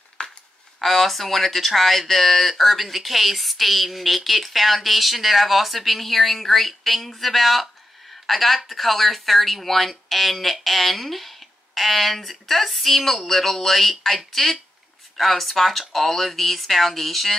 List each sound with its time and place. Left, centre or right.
0.2 s honk: left
0.7 s speech: centre